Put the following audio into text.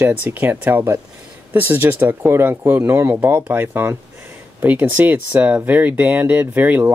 So you can't tell, but this is just a quote-unquote normal ball python. But you can see it's very banded, very